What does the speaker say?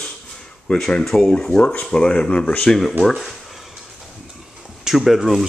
Which I'm told works, but I have never seen it work. Two bedrooms.